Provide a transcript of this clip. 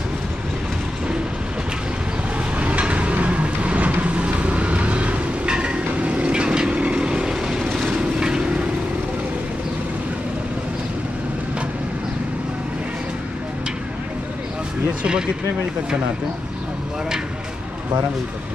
ये सुबह कितने बजे तक बनाते हैं? 12 बजे तक।